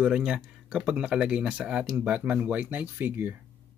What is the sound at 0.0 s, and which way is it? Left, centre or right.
Speech, centre.